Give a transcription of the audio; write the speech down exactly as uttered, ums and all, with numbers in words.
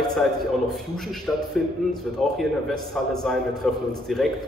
Gleichzeitig auch noch Fusion stattfinden. Es wird auch hier in der Westhalle sein. Wir treffen uns direkt.